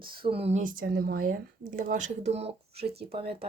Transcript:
Суму місця немає для ваших думок в житті, пам'ятайте.